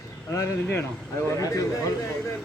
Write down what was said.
അതായത് നിന്റെയാണോ? അത് ഒരുമിച്ച്.